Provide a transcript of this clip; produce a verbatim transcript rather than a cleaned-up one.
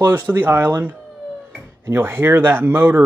Close to the island, and you'll hear that motor.